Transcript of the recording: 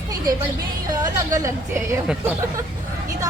થઈ જાય, પણ બે અલગ અલગ છે એમ. ઈ તો.